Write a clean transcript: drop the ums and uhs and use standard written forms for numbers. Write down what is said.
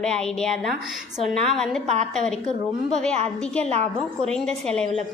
Idea தான். So நான் வந்து பார்த்த வரைக்கும் ரொம்பவே அதிக லாபம் குறைந்த செலவில்.